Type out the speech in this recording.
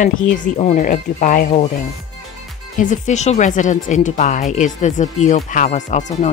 And he is the owner of Dubai Holding. His official residence in Dubai is the Zabeel Palace, also known